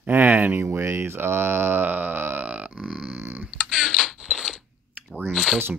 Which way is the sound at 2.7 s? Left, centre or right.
Centre.